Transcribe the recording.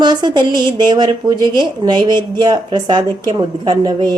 ಮಾಸದಲ್ಲಿ ದೇವರ ಪೂಜೆಗೆ ನೈವೇದ್ಯ ಪ್ರಸಾದಕ್ಕೆ ಮುದ್ಗನ್ನವೇ.